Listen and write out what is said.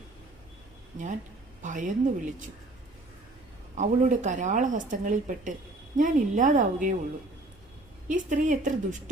ഞാൻ ഭയന്നു വിളിച്ചു. അവളുടെ കരാളഹസ്തങ്ങളിൽപ്പെട്ട് ഞാൻ ഇല്ലാതാവുകയുള്ളൂ. ഈ സ്ത്രീ എത്ര.